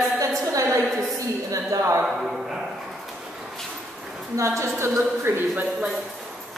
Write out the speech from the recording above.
That's what I like to see in a dog. Not just to look pretty, but like.